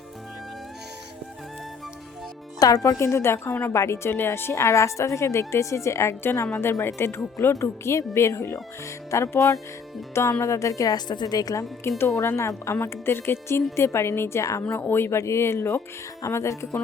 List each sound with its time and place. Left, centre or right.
2.6 s speech: left
3.0 s a woman's voice: left
11.8 s a woman's voice: left